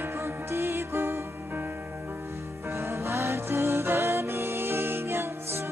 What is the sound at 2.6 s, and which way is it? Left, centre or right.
Music, right.